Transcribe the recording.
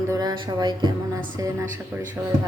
বন্ধুরা সবাই কেমন আছেন? আশা করি সবাই।